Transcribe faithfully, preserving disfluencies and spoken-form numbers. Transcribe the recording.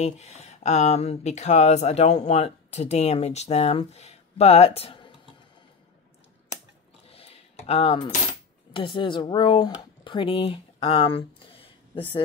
Um, because I don't want to damage them. But um, this is a real pretty, um, this